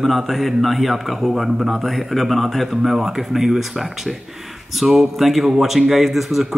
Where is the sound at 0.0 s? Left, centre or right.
Centre.